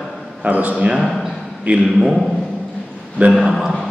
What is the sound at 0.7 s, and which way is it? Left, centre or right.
A man's voice, centre.